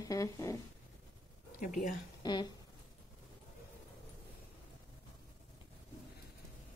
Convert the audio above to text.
எப்படியா? ம்.